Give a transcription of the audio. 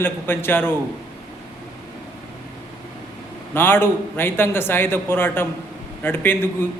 పంచారు. నాడు రైతాంగ సాయుధ పోరాటం నడిపేందుకు.